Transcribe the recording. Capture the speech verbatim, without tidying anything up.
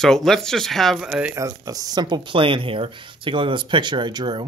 So let's just have a, a, a simple plane here. Take a look at this picture I drew.